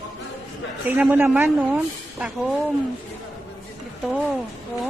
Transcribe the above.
Tingnan mo naman, no? Tahong. Ito. Oh.